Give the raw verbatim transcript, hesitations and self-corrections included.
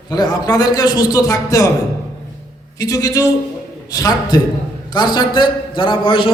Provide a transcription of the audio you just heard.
তাহলে আপনাদেরকে সুস্থ থাকতে হবে কিছু কিছু স্বার্থে। কার স্বার্থে? যারা বয়স।